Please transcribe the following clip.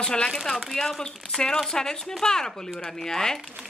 Φασολάκια τα οποία, όπως ξέρω, σ' αρέσουν πάρα πολύ, Ουρανία, ε.